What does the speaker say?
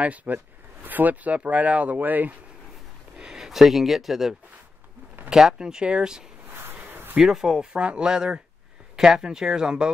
But flips up right out of the way so you can get to the captain chairs. Beautiful front leather captain chairs on both.